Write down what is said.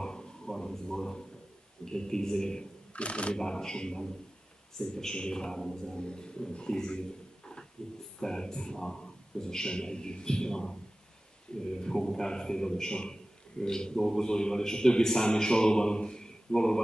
30-ból egy 10 év itt a mi városunkban, Székesfehérváron az elmúlt 10 év itt telt közösen együtt a KOM Kft-vel és a dolgozóival, és a többi szám is valóban.